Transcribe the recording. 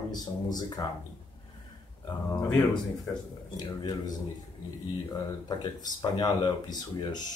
Są muzykami. No wielu z nich w każdym razie. Wielu z nich. I tak jak wspaniale opisujesz